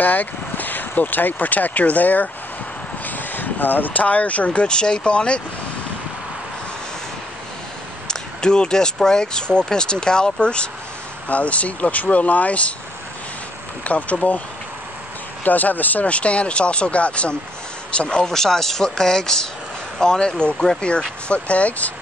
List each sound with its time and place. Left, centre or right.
0.0 s speech: left
4.5 s speech: left
8.1 s speech: left
11.2 s speech: left
13.8 s speech: left
15.4 s speech: left
16.1 s speech: left
18.3 s speech: centre
21.3 s speech: left